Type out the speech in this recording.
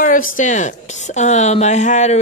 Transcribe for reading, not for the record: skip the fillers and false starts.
Of stamps. I had